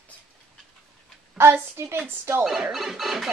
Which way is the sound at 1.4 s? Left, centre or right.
Right.